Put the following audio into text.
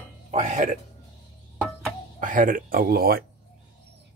I had it alight.